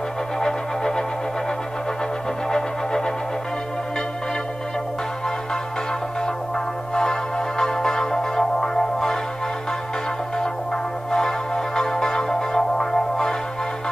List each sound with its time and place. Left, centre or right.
0.4 s music: centre
2.5 s music: centre
6.2 s music: centre
10.3 s music: centre